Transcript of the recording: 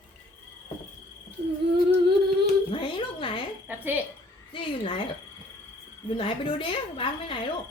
ไหนลูกไหน เป๊ปซี่ ซี่อยู่ไหน อยู่ไหนไปดูดิวางไปไหนลูก